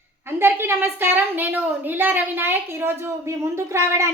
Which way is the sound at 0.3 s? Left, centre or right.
Right.